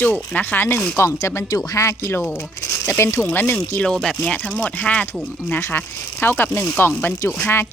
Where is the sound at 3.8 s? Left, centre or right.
Centre; by 7.3 s left.